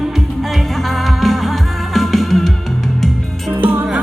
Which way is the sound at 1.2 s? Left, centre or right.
Centre.